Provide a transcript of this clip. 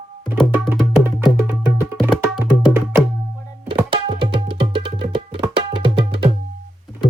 पडन मी खाली.